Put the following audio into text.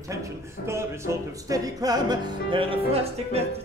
Attention, the result of steady cram, paraphrastic method.